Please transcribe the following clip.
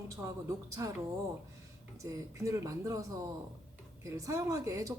녹차로 이제 비누를 만들어서 걔를 사용하게.